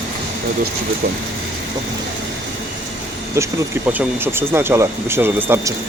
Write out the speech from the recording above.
Ja to już przywykłem. No. Dość krótki pociąg, muszę przyznać, ale myślę, że wystarczy.